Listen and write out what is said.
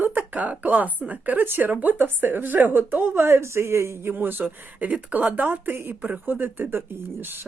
Ну, така класна. Коротше, робота все вже готова, вже я її можу відкладати і переходити до іншої.